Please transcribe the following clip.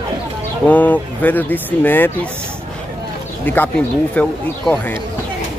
Com vendas de sementes de capim búfalo e corrente.